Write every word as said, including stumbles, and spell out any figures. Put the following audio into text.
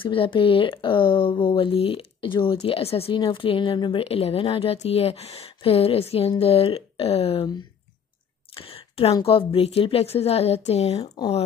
उसके बाद फिर वो वाली जो होती है accessory nerve cranial nerve number eleven आ जाती है। फिर इसके अंदर trunk of brachial plexus आ जाते हैं और।